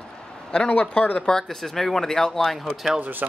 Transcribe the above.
I don't know what part of the park this is, maybe one of the outlying hotels or something.